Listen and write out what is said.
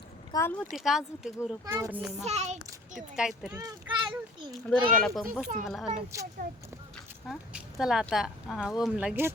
काल होती का आज होती गुरुपौर्णिमा? तिथं काहीतरी. दुर्गाला पण भस्म लावलं. हा, चला आता ओमला घेत.